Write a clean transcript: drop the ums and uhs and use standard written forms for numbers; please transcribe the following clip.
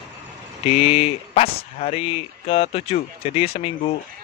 Di pas hari ke-7, jadi seminggu.